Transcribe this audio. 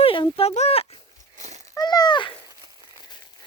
Uy, ang taba. Ala.